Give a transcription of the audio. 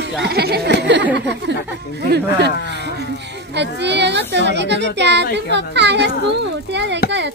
Chị có từ cái tia thứ một hai hết cú thế này có.